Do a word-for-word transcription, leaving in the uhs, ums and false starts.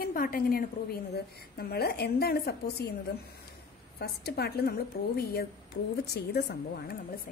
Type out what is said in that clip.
Part എങ്ങനെയാണ് prove ചെയ്യുന്നത്? നമ്മൾ എന്താണ് സപ്പോസ് ചെയ്യുന്നത്? ഫസ്റ്റ് പാർട്ടിൽ നമ്മൾ പ്രൂവ് ചെയ്യ പ്രൂവ് ചെയ്ത സംഭവമാണ് നമ്മൾ.